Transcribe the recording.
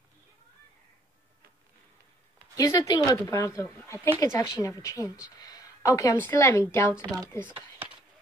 Here's the thing about the Browns logo. I think it's actually never changed. Okay, I'm still having doubts about this guy.